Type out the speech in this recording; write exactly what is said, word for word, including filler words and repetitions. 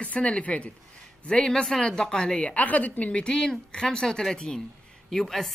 السنة اللي فاتت، زي مثلا الدقهلية أخدت من مئتين وخمسة وتلاتين، يبقى.